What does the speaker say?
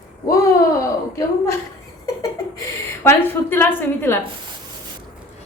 ও কেমন অনেক শক্তি লাগছে মিথিলার।